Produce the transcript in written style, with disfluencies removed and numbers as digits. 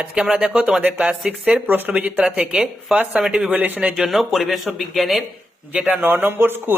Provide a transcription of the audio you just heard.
আজকে আমরা দেখো তোমাদের ক্লাস 6 এর প্রশ্ন বিচিত্রা থেকে ফার্স্ট সামেটিভ ইভ্যালুয়েশনের জন্য পরিবেশ বিজ্ঞানের যেটা 9 নম্বর স্কুল।